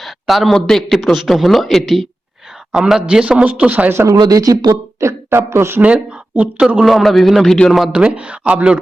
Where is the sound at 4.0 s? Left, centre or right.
Right.